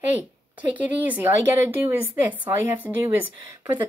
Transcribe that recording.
Hey, take it easy. All you gotta do is this. All you have to do is put the